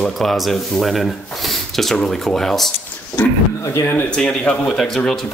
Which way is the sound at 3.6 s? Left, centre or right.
Left.